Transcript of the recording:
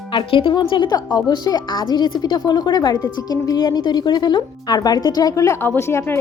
আর খেতে মন চাইলে তো অবশ্যই আজই রেসিপিটা ফলো করে বাড়িতে চিকেন বিরিয়ানি তৈরি করে ফেলুন। আর বাড়িতে ট্রাই করলে অবশ্যই আপনার।